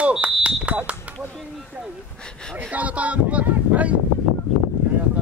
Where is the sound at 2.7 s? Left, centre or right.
Right.